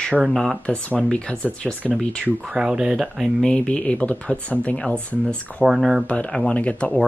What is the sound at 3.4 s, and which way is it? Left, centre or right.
Speech, centre.